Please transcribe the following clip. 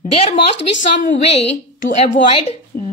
There must be some way to avoid.